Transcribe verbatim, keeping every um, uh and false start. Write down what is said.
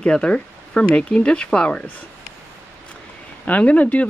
Together for making dish flowers. And I'm gonna do